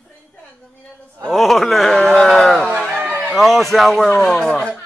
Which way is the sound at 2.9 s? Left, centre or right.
Right.